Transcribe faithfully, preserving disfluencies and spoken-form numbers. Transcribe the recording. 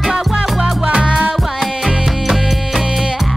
Why, why, why, why, why?